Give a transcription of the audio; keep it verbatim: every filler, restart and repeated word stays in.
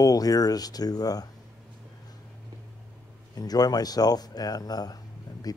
Goal here is to uh, enjoy myself and, uh, and be